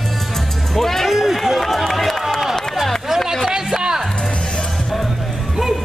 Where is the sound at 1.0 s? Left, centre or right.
Centre.